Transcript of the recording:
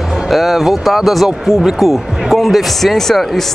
Voltadas ao público com deficiência.